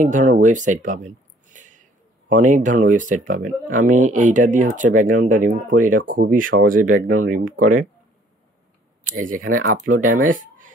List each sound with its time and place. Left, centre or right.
0.0 s speech: right
9.0 s speech: right